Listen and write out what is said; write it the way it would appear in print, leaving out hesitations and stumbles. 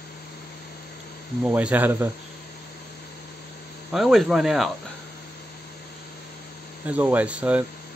I'm always out of a... I always run out. As always, so...